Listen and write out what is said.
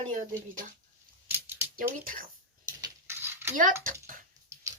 됩니다. 여기 탁, 이야 탁.